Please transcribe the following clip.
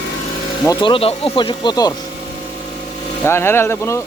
Motoru da ufacık motor. Yani herhalde bunu